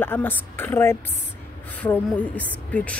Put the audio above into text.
Ama-scraps from.